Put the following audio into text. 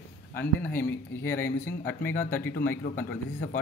And then here I am using Atmega 32 microcontroller. This is a